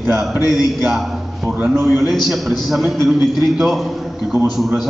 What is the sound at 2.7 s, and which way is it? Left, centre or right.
A man's voice, centre.